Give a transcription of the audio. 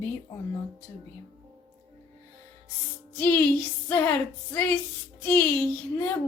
Be or not to be. Стій, серце, стій, не.